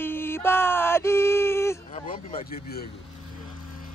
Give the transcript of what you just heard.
Everybody. I won't be my JBL.